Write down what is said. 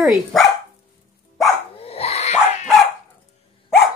Harry.